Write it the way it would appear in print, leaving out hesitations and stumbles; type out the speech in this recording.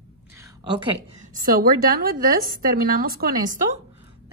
Okay, so we're done with this. Terminamos con esto.